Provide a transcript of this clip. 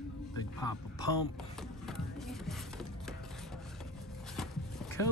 Big Poppa Pump.